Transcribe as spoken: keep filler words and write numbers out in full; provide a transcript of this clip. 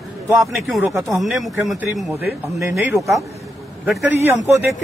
तो आपने क्यों रोका? तो हमने मुख्यमंत्री महोदय, हमने नहीं रोका। गडकरी जी हमको देख के।